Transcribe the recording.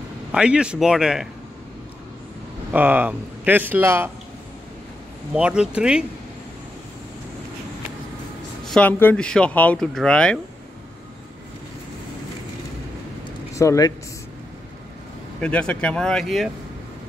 I just bought a Tesla Model 3. So I'm going to show how to drive. So there's a camera here.